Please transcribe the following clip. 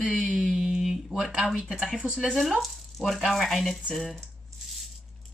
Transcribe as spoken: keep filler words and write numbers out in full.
ብወርቃዊ ተፃሒፉ ስለ ዘሎ ወርቃዊ ዓይነት።